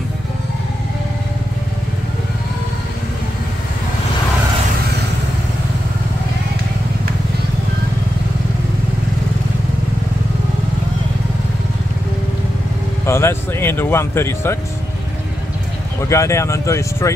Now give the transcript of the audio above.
Well, that's the end of 136. We'll go down and do Street